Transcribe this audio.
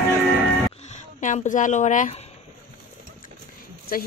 ꯃꯌꯥꯝ ꯄꯨꯖꯥ ꯂꯣꯏꯔꯦ꯫ ꯆꯍꯤ।